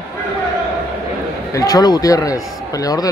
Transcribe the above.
El Cholo Gutiérrez, peleador de